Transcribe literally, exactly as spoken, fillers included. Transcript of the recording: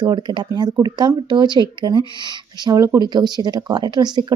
കൊടുക്കട്ടെ. അപ്പം ഞാൻ അത് കുടിക്കാൻ കിട്ടുമോ ചോദിക്കുകയാണ്. പക്ഷെ അവൾ കുടിക്കുകയൊക്കെ ചെയ്തിട്ട് കുറേ ഡ്രസ്സൊക്കെ.